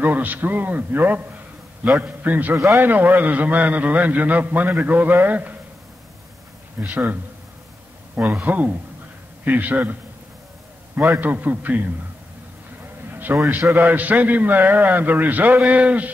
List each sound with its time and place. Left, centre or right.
0.0 s a man's voice: right
2.5 s a man's voice: right
2.8 s a man's voice: right
6.9 s a man's voice: right
8.5 s a man's voice: right
11.0 s a man's voice: right
13.1 s a sound: right
13.7 s a man's voice: right